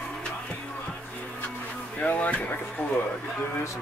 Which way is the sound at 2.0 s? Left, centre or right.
Left.